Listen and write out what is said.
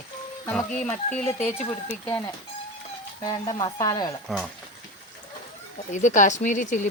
നമുക്ക് ഈ മത്തിയിൽ തേച്ച് പിടിപ്പിക്കാൻ വേണ്ട മസാലകൾ. ഇത് കാശ്മീരി ചില്ലി.